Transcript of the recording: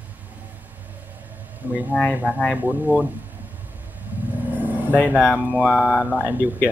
12 và 24V. Đây là một loại điều khiển.